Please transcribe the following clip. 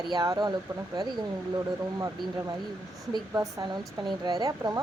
யாரும் அலோவ் பண்ணக்கூடாது, இது உங்களோட ரூம் அப்படின்ற மாதிரி Bigg Boss announce பண்ணிடுறாரு. அப்புறமா.